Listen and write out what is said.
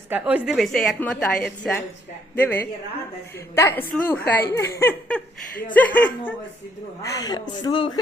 Ось дивися, як мотається. Диви. І рада сьогодні. Та, слухай. І одна новость, і друга новость. Слухай.